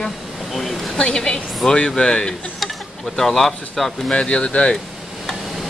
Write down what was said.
Bouillabaisse. Bouillabaisse. With our lobster stock we made the other day.